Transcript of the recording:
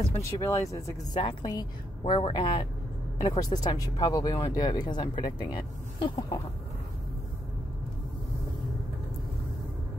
When she realizes exactly where we're at. And of course, this time she probably won't do it because I'm predicting it.